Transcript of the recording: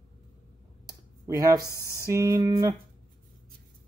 We have seen.